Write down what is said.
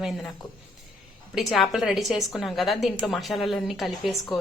నాకు. ఇప్పుడు ఈ చేపలు రెడీ చేసుకున్నాం కదా, దీంట్లో మసాలాలన్నీ కలిపేసుకోవచ్చు.